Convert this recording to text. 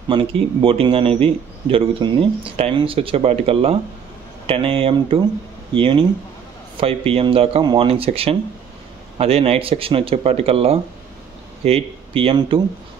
మనకి బోటింగ్ అనేది జరుగుతుంది. Timings వచ్చేపాటికల్లా 10 AM to evening 5 PM దాకా మార్నింగ్ సెక్షన్. అదే నైట్ సెక్షన్ వచ్చేపాటికల్లా 8 PM to